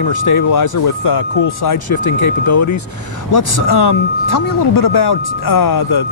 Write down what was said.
Stabilizer with cool side shifting capabilities. Let's tell me a little bit about the